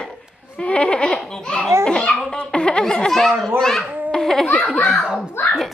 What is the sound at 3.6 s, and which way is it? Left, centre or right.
Speech, centre.